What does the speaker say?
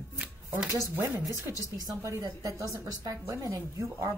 Or just women. This could just be somebody that doesn't respect women, and you are